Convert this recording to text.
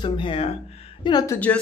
Some hair, to just